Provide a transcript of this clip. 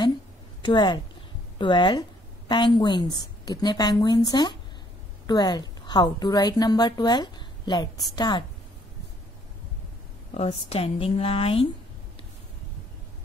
12. 12 penguins. कितने penguins हैं? 12. How to write number 12? Let's start. A standing line.